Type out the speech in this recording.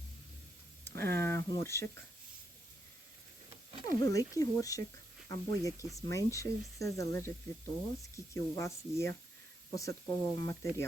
Горщик, ну, великий горщик або якийсь менший, все залежить від того, скільки у вас є посадкового матеріалу.